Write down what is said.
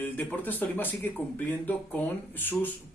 El Deportes Tolima sigue cumpliendo con sus